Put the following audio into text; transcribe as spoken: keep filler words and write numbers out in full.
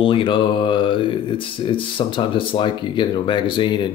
You know, uh, it's it's sometimes it's like you get into a magazine and.